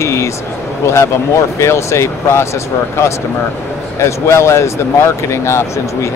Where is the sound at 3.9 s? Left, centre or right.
Left.